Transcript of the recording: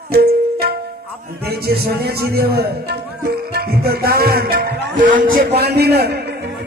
आणि त्यांचे सोन्याची देव तिथं दान, आमचे बांधील.